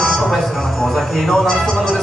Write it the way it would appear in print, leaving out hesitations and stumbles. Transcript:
Può essere una cosa che non ha il suo valore.